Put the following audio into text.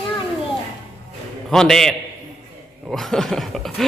ฮ้อนแดด โอ้